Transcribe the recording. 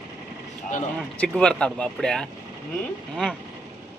చిగ్గు పడతాడు బా అప్పుడే.